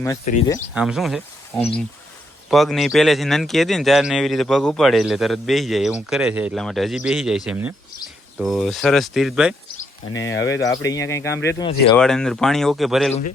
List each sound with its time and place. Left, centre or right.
0.3 s speech: left
0.7 s speech: centre
10.1 s speech: left
10.5 s speech: centre
11.9 s speech: centre